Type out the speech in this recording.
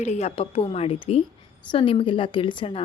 ಪಪ್ಪು ಮಾಡಿದ್ವಿ. ಸೊ ನಿಮಗೆಲ್ಲ ತಿಳಿಸೋಣ.